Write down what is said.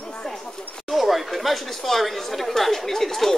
Door open. Imagine this fire engine's had a crash. We need to get this door.